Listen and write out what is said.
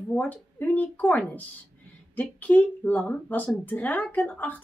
Woord unicornis. De Kilan was een drakenachtig.